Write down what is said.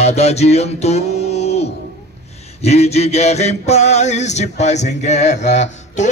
Nada adiantou. E de guerra em paz, de paz em guerra.